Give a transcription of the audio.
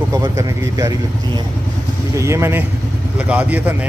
को कवर करने के लिए प्यारी लगती हैं, ठीक है। ये मैंने लगा दिया था नए।